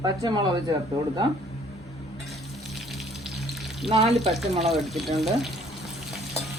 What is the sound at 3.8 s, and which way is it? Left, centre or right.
Frying, right.